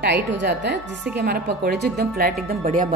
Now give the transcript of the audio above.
Tight हो जाता है, जिससे कि हमारा पकौड़े जो एकदम फ्लैट एकदम बढ़िया।